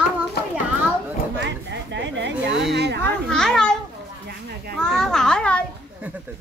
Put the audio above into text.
Không có vợ. Để vợ hay là khỏi thôi. Khỏi thôi.